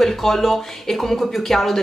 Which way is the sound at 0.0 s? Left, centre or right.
Centre.